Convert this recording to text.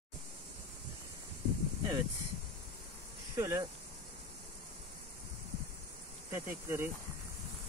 Evet. Şöyle petekleri.